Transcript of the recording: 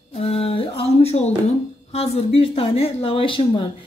Almış olduğum hazır bir tane lavaşım var.